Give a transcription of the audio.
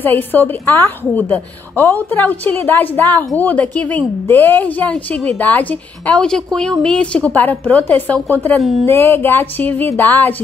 Aí sobre a arruda. Outra utilidade da arruda que vem desde a antiguidade é o de cunho místico para proteção contra negatividade.